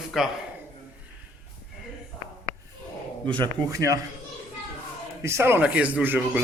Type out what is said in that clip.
Duża kuchnia. I salon jaki jest duży w ogóle.